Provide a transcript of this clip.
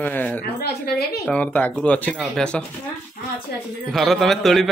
ଆଉ ଗୋଟେ ଅଛି ତା ଦେହରେ। ତମର ତ ଆଗରୁ ଅଛି ନା ଅଭ୍ୟାସ। ହଁ, ଅଛି ଅଛି। ଘର ତମେ ତୋଳି।